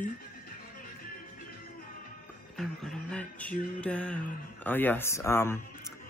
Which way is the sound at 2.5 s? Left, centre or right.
Centre.